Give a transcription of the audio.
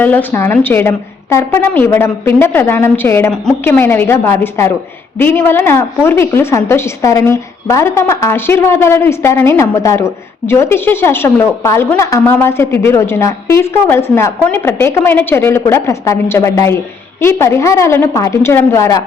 స్నానం చేయడం, తర్పణం ఇవ్వడం, పిండ ప్రదానం చేయడం ముఖ్యమైనవిగా భావిస్తారు. దీని వలన పూర్వీకులు సంతోషిస్తారని, వారు తమ ఆశీర్వాదాలను ఇస్తారని నమ్ముతారు. జ్యోతిష్య శాస్త్రంలో పాల్గొన అమావాస్య తిథి రోజున తీసుకోవలసిన కొన్ని ప్రత్యేకమైన చర్యలు కూడా ప్రస్తావించబడ్డాయి. ఈ పరిహారాలను పాటించడం ద్వారా